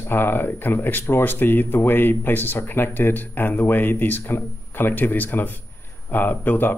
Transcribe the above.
Kind of explores the way places are connected and the way these kind of connectivities kind of build up.